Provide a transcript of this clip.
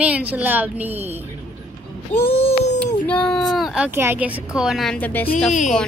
Love me. Ooh, no. Okay, I guess corn. I'm the best of corn.